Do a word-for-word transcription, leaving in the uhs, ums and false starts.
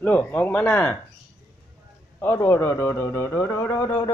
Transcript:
Loh, mau kemana? Aduh, aduh, aduh, aduh, aduh, aduh, aduh, aduh, aduh.